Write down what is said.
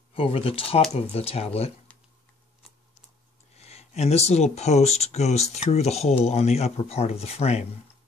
over the top of the tablet. And this little post goes through the hole on the upper part of the frame.